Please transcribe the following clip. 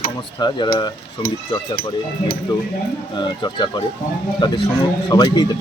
সংস্থা যারা সঙ্গীত চর্চা করে, নৃত্য চর্চা করে, তাদের সবাইকেই।